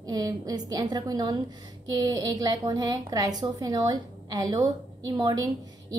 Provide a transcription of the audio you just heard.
इसके एंथ्राक्विनोन के एक ग्लाइकोन है क्राइसोफेनॉल, एलो इमोडिन,